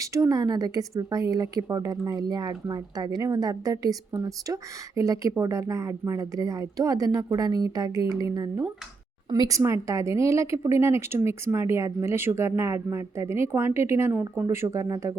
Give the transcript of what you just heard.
Next ನಾನು ಅದಕ್ಕೆ ಸ್ವಲ್ಪ ಏಲಕ್ಕಿ ಪೌಡರ್ನ ಇಲ್ಲಿ ಆ್ಯಡ್ ಮಾಡ್ತಾ ಇದ್ದೀನಿ. ಒಂದು ಅರ್ಧ ಟೀ ಸ್ಪೂನಷ್ಟು ಏಲಕ್ಕಿ ಪೌಡರ್ನ ಆ್ಯಡ್ ಮಾಡಿದ್ರೆ ಆಯಿತು. ಅದನ್ನು ಕೂಡ ನೀಟಾಗಿ ಇಲ್ಲಿ ನಾನು ಮಿಕ್ಸ್ ಮಾಡ್ತಾ ಇದ್ದೀನಿ. ಏಲಕ್ಕಿ ಪುಡಿನ ನೆಕ್ಸ್ಟು ಮಿಕ್ಸ್ ಮಾಡಿ ಆದಮೇಲೆ ಶುಗರ್ನ ಆ್ಯಡ್ ಮಾಡ್ತಾ ಇದ್ದೀನಿ. ಕ್ವಾಂಟಿಟಿನ ನೋಡಿಕೊಂಡು ಶುಗರ್ನ ತಗೋ.